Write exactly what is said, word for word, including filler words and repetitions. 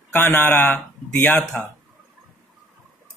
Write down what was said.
का नारा दिया था।